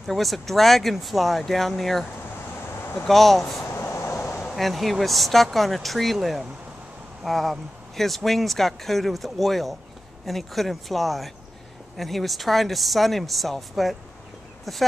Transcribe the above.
There was a dragonfly down near the Gulf, and he was stuck on a tree limb. His wings got coated with oil, and he couldn't fly. And he was trying to sun himself, but the